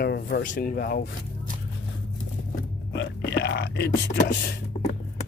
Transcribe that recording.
Reversing valve. But yeah, it's just.